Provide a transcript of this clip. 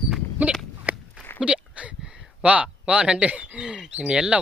முடியா முடியா, வா வா நண்டு. இன்னும் எல்லாம்.